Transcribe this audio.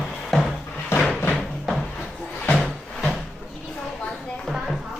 입이 너무 많네. 난.